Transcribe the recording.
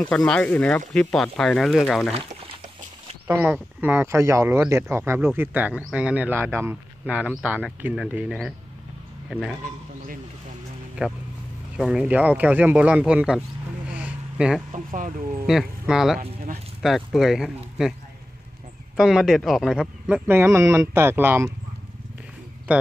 คนไม้อื่นนะครับที่ปลอดภัยนะเลือกเอานะฮะ ต้องมาเขย่าหรือว่าเด็ดออกนะครับลูกที่แตกนะไม่งั้นเนี่ยลาดำนาน้ำตาลนะกินทันทีนะฮะ เห็นไหมฮะ ครับ ช่วงนี้เดี๋ยวเอาแคลเซียมโบรอนพ่นก่อน นี่ฮะ ต้องเฝ้าดู เนี่ยมาแล้วแตกเปื่อยฮะนี่ ต้องมาเด็ดออกนะครับไม่งั้นมันแตกลาม